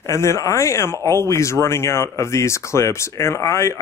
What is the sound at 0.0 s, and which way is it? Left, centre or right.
Speech, left.